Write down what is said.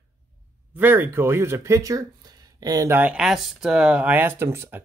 Very cool. He was a pitcher, and I asked him a